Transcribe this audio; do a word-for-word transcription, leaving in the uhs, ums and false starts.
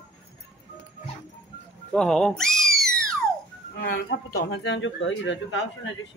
抓好。嗯，他不懂，他这样就可以了，就高兴了就行。